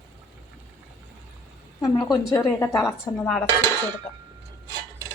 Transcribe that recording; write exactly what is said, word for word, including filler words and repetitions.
നമ്മൾ കൊഞ്ചുകറിയൊക്കെ തിളച്ചൊന്ന് അടച്ച് വെച്ച് കൊടുക്കാം.